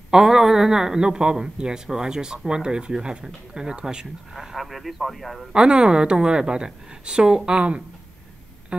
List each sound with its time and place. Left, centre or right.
0.1 s a man's voice: centre
4.3 s a man's voice: centre
5.5 s a woman's voice: right